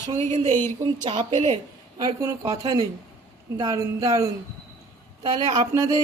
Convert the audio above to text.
সঙ্গে কিন্তু এইরকম চা পেলে আর কোনো কথা নেই। দারুণ দারুণ। তাহলে আপনাদের।